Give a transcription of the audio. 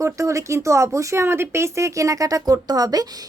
করতে হলে কিন্তু অবশ্যই আমাদের পেজ থেকে কেনাকাটা করতে হবে।